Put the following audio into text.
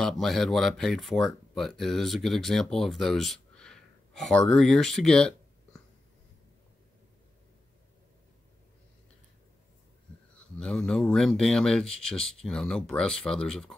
Top of my head what I paid for it, but it is a good example of those harder years to get. No rim damage, just, you know, no breast feathers, of